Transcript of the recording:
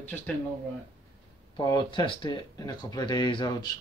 It just didn't look right. But I'll test it in a couple of days. I'll just